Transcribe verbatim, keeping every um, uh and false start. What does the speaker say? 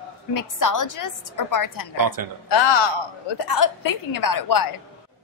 Mixologist or bartender? Bartender. Oh, without thinking about it, why?